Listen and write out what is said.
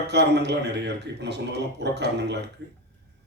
காரணங்களாக நிறைய இருக்குது. இப்போ நான் சொன்னதெல்லாம் புறக்காரணங்களாக இருக்குது.